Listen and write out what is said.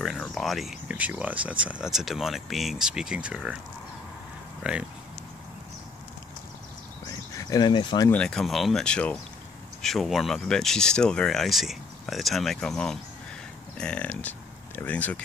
In her body, if she was. That's a demonic being speaking through her, right? Right. And I may find when I come home that she'll warm up a bit. She's still very icy by the time I come home, and everything's okay.